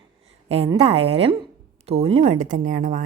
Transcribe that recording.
എന്തായാലും തോലിന് വേണ്ടി തന്നെയാണ്.